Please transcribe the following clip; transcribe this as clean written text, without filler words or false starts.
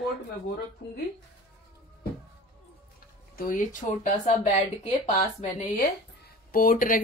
Pot मैं वो रखूंगी। तो ये छोटा सा बेड के पास मैंने ये पोट रख।